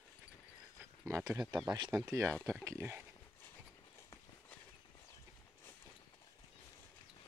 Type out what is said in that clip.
O mato já tá bastante alto aqui.